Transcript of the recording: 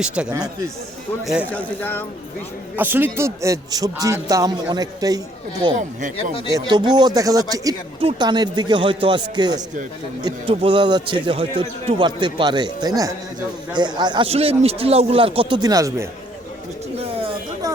টাকা না? আসলে তো সবজির দাম অনেকটাই কম, তবুও দেখা যাচ্ছে একটু টানের দিকে হয়তো আজকে একটু বোঝা যাচ্ছে যে হয়তো একটু বাড়তে পারে, তাই না? আসলে মিষ্টি লাউগুলো আর কতদিন আসবে?